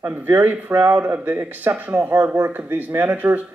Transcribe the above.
I'm very proud of the exceptional hard work of these managers.